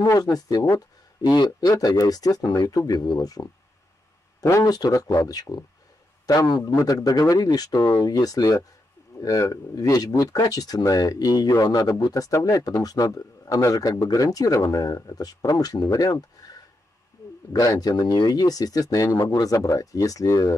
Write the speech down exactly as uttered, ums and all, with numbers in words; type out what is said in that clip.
Возможности. Вот. И это я, естественно, на ютубе выложу. Полностью раскладочку. Там мы так договорились, что если вещь будет качественная, и ее надо будет оставлять, потому что надо, она же как бы гарантированная, это же промышленный вариант, гарантия на нее есть, естественно, я не могу разобрать. Если